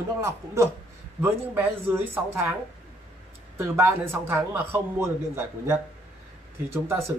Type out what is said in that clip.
Nước lọc cũng được. Với những bé dưới 6 tháng, từ 3 đến 6 tháng mà không mua được điện giải của Nhật thì chúng ta sử